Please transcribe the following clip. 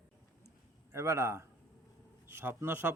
এবারা স্বপ্ন সব।